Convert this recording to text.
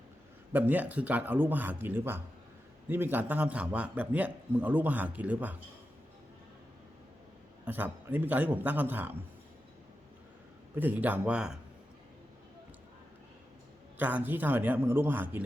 แบบเนี้ยคือการเอาลูกมาหากินหรือเปล่า นี่เป็นการตั้งคำถามว่าแบบเนี้ยมึงเอาลูกมาหากินหรือเปล่า นะครับ อันนี้เป็นการที่ผมตั้งคำถาม ไปถึงอีดำว่า การที่ทำแบบเนี้ยมึงเอาลูกมาหากิน